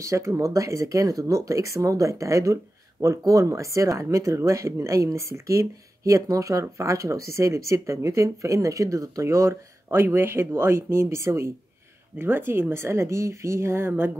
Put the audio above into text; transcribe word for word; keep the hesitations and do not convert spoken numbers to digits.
الشكل الموضح إذا كانت النقطة X موضع التعادل والقوة المؤثرة على المتر الواحد من أي من السلكين هي اتناشر في عشرة أس سالب ستة نيوتن، فإن شدة التيار I واحد و I اتنين بيساوي إيه؟ دلوقتي المسألة دي فيها مجهول.